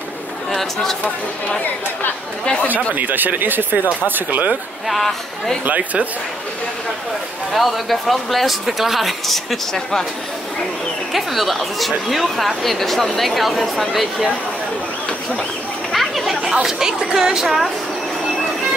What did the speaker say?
Ja, dat is niet zo favoriet. Maar Ik snap het niet. Als je erin zit vind je dat hartstikke leuk. Ja, nee. Lijkt het? Wel, ik ben vooral blij als het weer klaar is, zeg maar. Kevin wilde altijd zo heel graag in, dus dan denk ik altijd van, weet je, als ik de keuze had,